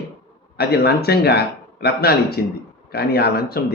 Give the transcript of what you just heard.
అది లంచంగా రత్నాలు ఇచ్చింది. కానీ ఆ లంచం.